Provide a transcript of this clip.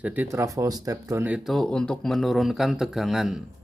Jadi trafo step down itu untuk menurunkan tegangan.